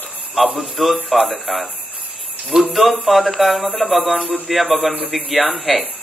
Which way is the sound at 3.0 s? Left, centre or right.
Centre.